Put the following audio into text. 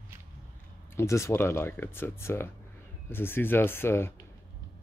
And this is what I like. It's a Caesar's.